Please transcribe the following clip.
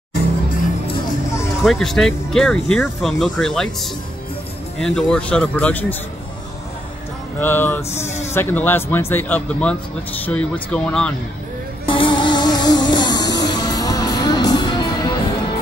Quaker Steak, Gary here from Milk Crate Lights and or Shutter Productions. Second to last Wednesday of the month. Let's show you what's going on here.